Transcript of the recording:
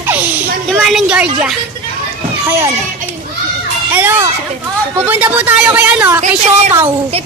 Si Manang Georgia. Ayun. Hello. Pupunta po tayo kay ano, kay Siopaw.